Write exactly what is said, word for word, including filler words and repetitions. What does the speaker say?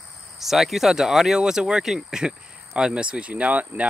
Psych, you thought the audio wasn't working? I was messing with you. Now, now.